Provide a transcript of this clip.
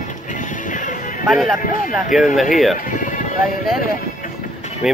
Vale la pena. Tiene energía. Vale.